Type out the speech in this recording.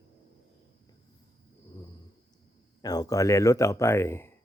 เอาก็เรียนรู้ต่อไป